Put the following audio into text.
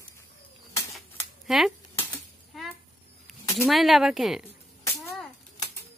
ହେଁ? ହଁ। ଝୁମା ନି ଲାଗବାର୍ କେଁ? ହଁ।